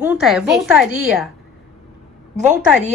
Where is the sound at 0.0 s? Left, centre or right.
Centre.